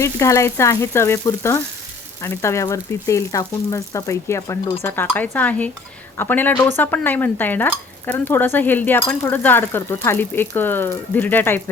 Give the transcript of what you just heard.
मीठ घालायचं आहे चवेपुरतं आणि तव्यावरती तेल टाकून मस्तपैकी आपण डोसा टाकायचा आहे. आपण याला डोसा पण नाही म्हणता येणार, कारण थोडंसं हेल्दी आपण थोडं जाड करतो, थाली एक धिरड्या टाईप.